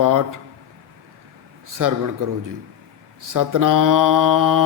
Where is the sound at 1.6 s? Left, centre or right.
Right.